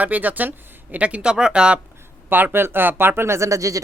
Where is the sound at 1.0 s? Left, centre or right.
Right.